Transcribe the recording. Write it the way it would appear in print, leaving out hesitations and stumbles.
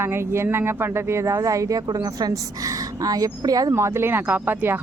என்னங்க பண்ணுறது? ஏதாவது ஐடியா கொடுங்க ஃப்ரெண்ட்ஸ். எப்படியாவது மாதுளையை நான் காப்பாற்றி ஆகணும்.